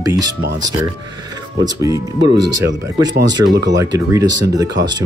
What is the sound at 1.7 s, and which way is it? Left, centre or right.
Speech, centre.